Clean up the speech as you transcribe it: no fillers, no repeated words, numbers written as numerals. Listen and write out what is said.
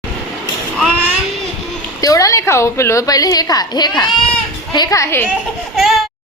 तेवढा नाही खाऊ पिलो, पहिले हे खा, हे खा, हे खा, हे.